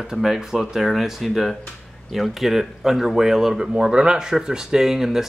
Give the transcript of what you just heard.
The MagFlött there, and I just need to, you know, get it underway a little bit more. But I'm not sure if they're staying in this